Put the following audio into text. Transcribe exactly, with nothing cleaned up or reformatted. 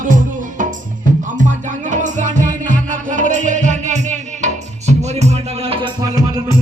అమ్మ జంగమ్మ కానీ, నాన్న కొమరయ్య కానీ చివరి మాటగా చెప్పాలనుకుంటున్నారు.